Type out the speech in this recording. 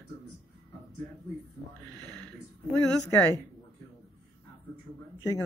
Look at this guy. King of